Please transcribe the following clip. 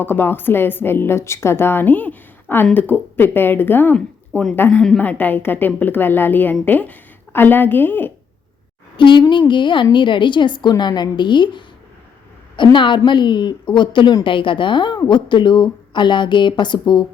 ఒక బాక్స్లో వేసి వెళ్ళొచ్చు కదా అని అందుకు ప్రిపేర్డ్గా ఉంటానన్నమాట ఇక టెంపుల్కి వెళ్ళాలి అంటే. అలాగే ఈవినింగే అన్నీ రెడీ చేసుకున్నానండి. నార్మల్ ఒత్తులు ఉంటాయి కదా, ఒత్తులు, అలాగే పసుపు,